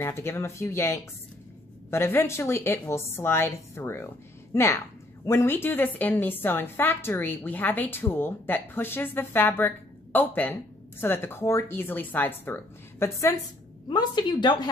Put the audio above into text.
Gonna have to give them a few yanks, but eventually it will slide through. Now, when we do this in the sewing factory, we have a tool that pushes the fabric open so that the cord easily slides through. But since most of you don't have